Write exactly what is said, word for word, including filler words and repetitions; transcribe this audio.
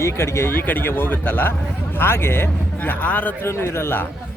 ಈ ಕಡೆಗೆ ಈ ಕಡೆಗೆ ಹೋಗುತ್ತಲ್ಲ, ಹಾಗೆ ಯಾರ ಹತ್ರನೂ ಇರಲ್ಲ.